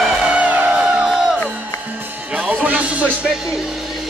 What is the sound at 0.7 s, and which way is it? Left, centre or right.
Music, centre.